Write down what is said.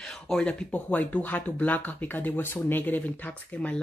Or the people who I do have to block off because they were so negative and toxic in my life.